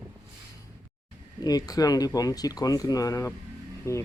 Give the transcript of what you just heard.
นี่เครื่องที่ผมคิดค้นขึ้นมานะครับ นี่